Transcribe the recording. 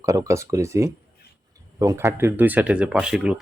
কারুকাজ করেছি এবং খাটটির দুই সাইডে যে পাশিগুলো।